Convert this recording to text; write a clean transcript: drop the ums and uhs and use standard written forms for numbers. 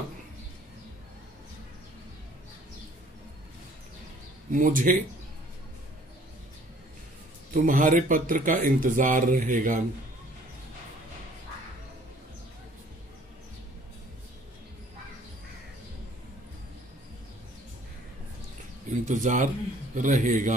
मुझे तुम्हारे पत्र का इंतजार रहेगा। इंतजार रहेगा।